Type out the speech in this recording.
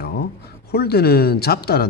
Hold는 잡다라는.